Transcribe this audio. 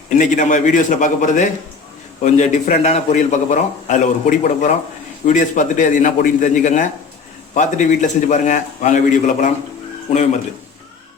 இன்றைக்கி நம்ம வீடியோஸில் பார்க்க போகிறது கொஞ்சம் டிஃப்ரெண்ட்டான பொரியல் பார்க்க போகிறோம். அதில் ஒரு பொடி போட போகிறோம். வீடியோஸ் பார்த்துட்டு அது என்ன பொடின்னு தெரிஞ்சுக்கோங்க. பார்த்துட்டு வீட்டில் செஞ்சு பாருங்கள். வாங்க வீடியோக்குள்ள போகலாம். உணவு மருந்து.